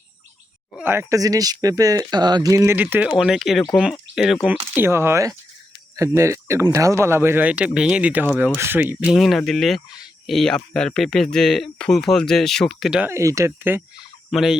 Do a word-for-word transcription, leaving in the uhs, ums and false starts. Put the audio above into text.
আরেকটা জিনিস, পেঁপে গ্রিন লেডিতে অনেক এরকম এরকম ইয়ে হয়, আপনার এরকম ঢালপালা বের হয়, এটা ভেঙে দিতে হবে অবশ্যই। ভেঙে না দিলে এই আপনার পেঁপের যে ফুল ফল যে শক্তিটা এইটাতে মানে।